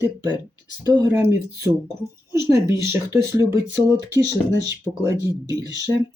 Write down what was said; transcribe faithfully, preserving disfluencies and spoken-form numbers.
Тепер сто грамів цукру, можна більше, хтось любить солодкіше, значить, покладіть більше.